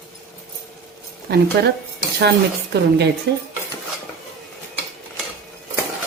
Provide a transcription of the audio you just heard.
आणि परत छान मिक्स करून घ्यायचे.